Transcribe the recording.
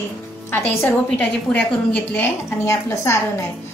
आता हे सर्व पिठाचे पुऱ्या करून घेतले आहे आणि हे आपलं सारण आहे.